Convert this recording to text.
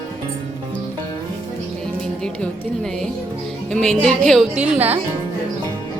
हे मेहंदी ठेवतील नाही, हे मेहंदी ठेवतील ना.